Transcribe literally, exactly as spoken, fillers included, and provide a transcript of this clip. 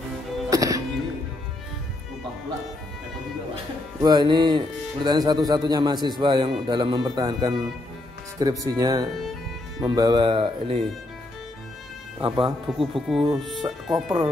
Ini lupa pula, repot juga, Pak. Wah, ini kelihatannya satu-satunya mahasiswa yang dalam mempertahankan skripsinya membawa ini apa buku-buku koper.